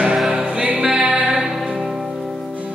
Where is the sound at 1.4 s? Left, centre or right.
Centre.